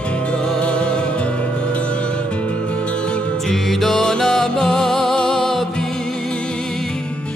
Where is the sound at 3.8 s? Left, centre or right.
Centre.